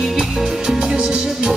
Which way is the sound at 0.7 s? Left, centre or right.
Centre.